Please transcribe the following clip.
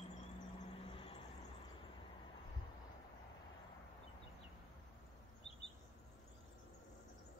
(no speech)